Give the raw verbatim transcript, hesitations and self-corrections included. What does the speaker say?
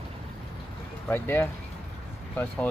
Right there. First hole.